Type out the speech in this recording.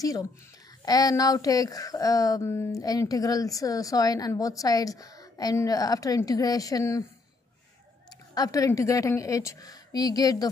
0. And now take an integral sign on both sides, and after integrating it, we get the